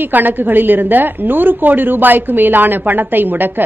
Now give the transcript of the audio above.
கணக்குகளில் இருந்த 100 கோடி ரூபாய்க்கு மேலான பணத்தை முடக்க.